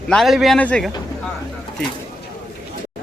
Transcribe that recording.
नारळी बियाणाचं आहे का? ठीक.